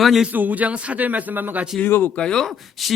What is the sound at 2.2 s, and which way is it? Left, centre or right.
Speech, left.